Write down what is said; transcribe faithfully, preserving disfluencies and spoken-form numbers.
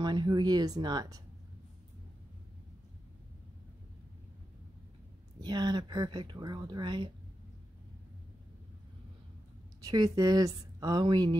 Who he is not. Yeah, in a perfect world, right? Truth is, all we need.